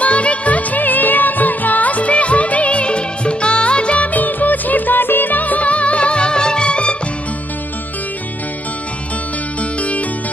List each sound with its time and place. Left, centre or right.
0.0 s music: left
9.6 s music: left